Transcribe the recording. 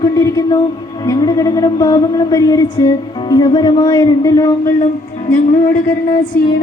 കൊണ്ടിരിക്കുന്നു. ഞങ്ങളുടെ കടങ്ങളും പാപങ്ങളും പരിഹരിച്ച് ഇഹപരമായ രണ്ട് ലോകങ്ങളിലും ഞങ്ങളോട് കരുണ ചെയ്യണം.